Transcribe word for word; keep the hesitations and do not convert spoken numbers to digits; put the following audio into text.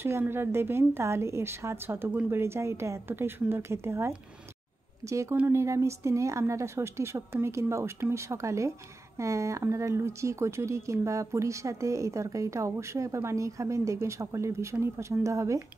আপনারা দেবেন, তাহলে এর স্বাদ শতগুণ বেড়ে যায়। এটা এতটাই সুন্দর খেতে হয়। যে কোনো নিরামিষ দিনে আপনারা ষষ্ঠী, সপ্তমী কিংবা অষ্টমীর সকালে আপনারা লুচি, কচুরি কিংবা পুরীর সাথে এই তরকারিটা অবশ্যই একবার বানিয়ে খাবেন, দেখবেন সকলের ভীষণই পছন্দ হবে।